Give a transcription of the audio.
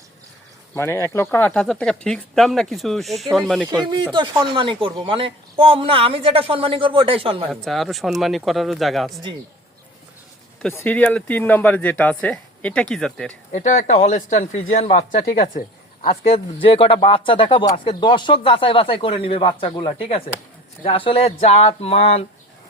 মানে 1,08,000 টাকা ফিক্সড দাম না কিছু সম্মানী করতে? সীমিত সম্মানই করব, মানে কম না, আমি যেটা সম্মানই করবো ওটাই সম্মান। আচ্ছা, আরো সম্মানী করারও জায়গা আছে। জি। তো সিরিয়ালে 3 নম্বর যেটা আছে, এটা কি জাতের? এটা একটা হলস্টাইন ফ্রিজিয়ান বাচ্চা, ঠিক আছে। আজকে যে কটা বাচ্চা দেখাবো, আজকে দর্শক যাচাই বাছাই করে নিবে বাচ্চাগুলা, ঠিক আছে, যে আসলে জাত মান।